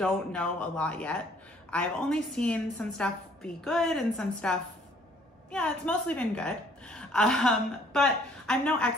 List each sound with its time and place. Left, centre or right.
0.0 s a woman's voice: centre